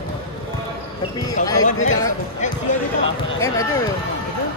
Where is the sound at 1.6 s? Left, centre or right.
Left.